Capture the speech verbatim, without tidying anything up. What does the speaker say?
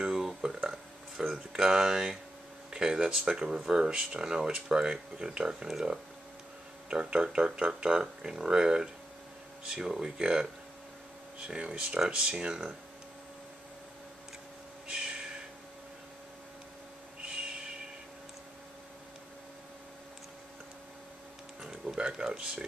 But for the guy, okay, that's like a reversed. I know it's bright. We gotta darken it up. Dark, dark, dark, dark, dark, in red. See what we get. See, we start seeing the. Let me go back out to see.